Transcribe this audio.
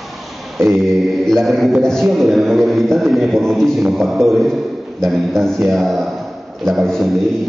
La recuperación de la memoria militante viene por muchísimos factores. La militancia, la aparición de